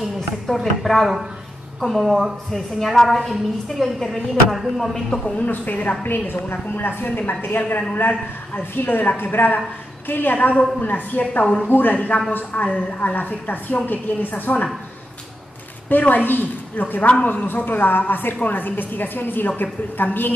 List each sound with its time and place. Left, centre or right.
0.5 s a woman's voice: centre
5.4 s a woman's voice: left
6.0 s a woman's voice: left
10.8 s a woman's voice: left
15.9 s a woman's voice: left
17.6 s a woman's voice: left